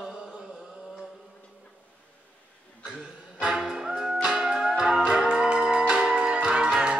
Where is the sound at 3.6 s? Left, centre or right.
Right.